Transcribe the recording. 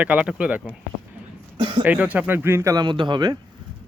কালারটা খুলে দেখো। এইটা হচ্ছে আপনার গ্রিন কালার মধ্যে হবে।